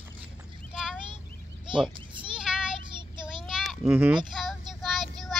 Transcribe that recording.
Gary, what? See how I keep doing that? Mm-hmm. Because you gotta do